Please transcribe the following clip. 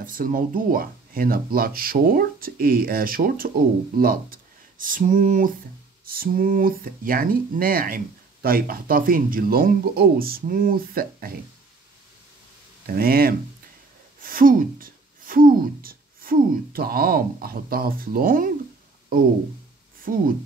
نفس الموضوع هنا blood short A، short O، blood. Smooth، smooth يعني ناعم. طيب احطها فين؟ دي long O، smooth اهي، تمام. Food، food، food طعام، احطها في long O، food.